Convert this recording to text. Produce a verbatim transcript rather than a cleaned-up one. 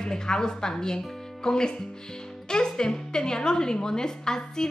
Reflejados también con este. Este tenía los limones así.